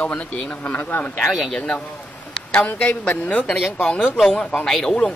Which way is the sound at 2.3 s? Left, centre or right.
Centre.